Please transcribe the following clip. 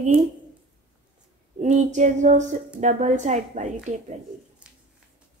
नीचे जो double side वाली टेप लगेगी।